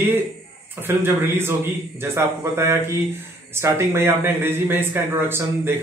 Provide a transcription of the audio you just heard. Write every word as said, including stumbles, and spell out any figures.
ये फिल्म जब रिलीज होगी, जैसा आपको बताया कि स्टार्टिंग में ही आपने अंग्रेजी में इसका इंट्रोडक्शन देखा।